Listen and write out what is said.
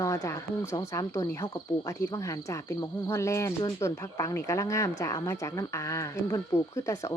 อจ้า บักหุ่งสองสามต้นนี่เฮาก็ปลูกอาทิตย์หว่างหั้นจ้า เป็นบักหุ่งฮอลแลนด์ ส่วนต้นผักปังนี่กำลังงามจ้า เอามาจากนำอา เห็นเพิ่นปลูกคือตาสะอ